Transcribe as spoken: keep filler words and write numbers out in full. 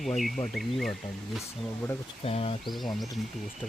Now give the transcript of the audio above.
വൈബാട്ടോ, view ആട്ടോ. ഇവിടെ കുറച്ച് ഫാനൊക്കെ വന്നിട്ടുണ്ട്, ടൂറിസ്റ്റൊക്കെ.